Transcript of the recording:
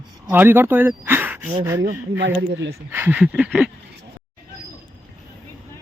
હરી કરતો એ. હરી હો, મારી હરી કરી લેશે.